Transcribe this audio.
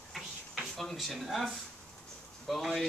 the function f by